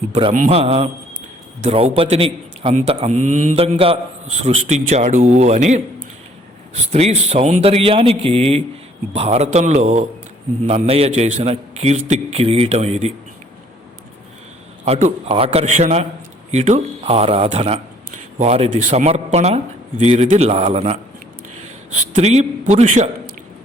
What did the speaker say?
బ్రహ్మ ద్రౌపదిని అంత అందంగా సృష్టించాడు అని స్త్రీ సౌందర్యానికి భారతంలో నన్నయ్య చేసిన కీర్తి కిరీటం ఇది. అటు ఆకర్షణ, ఇటు ఆరాధన, వారిది సమర్పణ, వీరిది లాలన. స్త్రీ పురుష.